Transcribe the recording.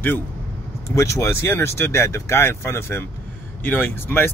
Do, which was he understood that the guy in front of him, you know, he might.